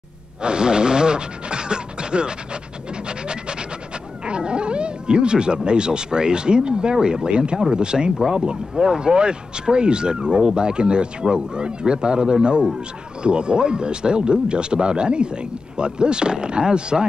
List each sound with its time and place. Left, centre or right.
0.4 s speech: right
3.1 s a sound: right
4.2 s speech: right
8.2 s speech: right